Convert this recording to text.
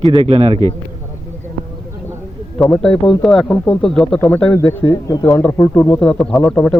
কি দেখলেন আর কি? টমেটো এই পর্যন্ত, এখন পর্যন্ত যত টমেটো আমি দেখছি, কিন্তু ওয়ান্ডারফুল টুর মতন এত ভালো টমেটো।